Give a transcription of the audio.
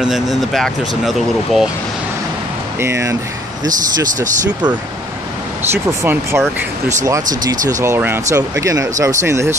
And then in the back, there's another little bowl. And this is just a super, super fun park. There's lots of details all around. So again, as I was saying, the